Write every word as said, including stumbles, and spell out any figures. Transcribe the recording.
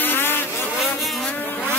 (no speech)